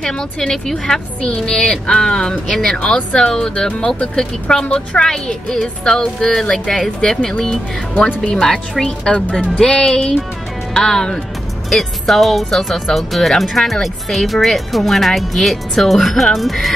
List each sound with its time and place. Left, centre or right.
0.0 s speech: centre
11.7 s speech: centre